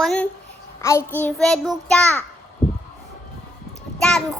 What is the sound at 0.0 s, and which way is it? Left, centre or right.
A woman's voice, centre.